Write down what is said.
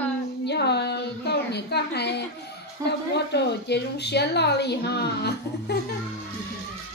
Giờ con nhớ có hay có mua đồ chế dùng xe lo li ha.